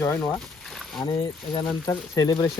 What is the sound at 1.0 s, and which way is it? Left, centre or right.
Speech, centre.